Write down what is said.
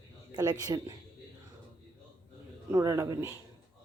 Collection ನೋಡೋಣ ಬನ್ನಿ.